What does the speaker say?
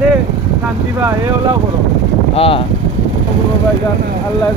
শান্তি পায়, এ ওলা করো। হ্যাঁ। ভাইজান, আল্লাহ।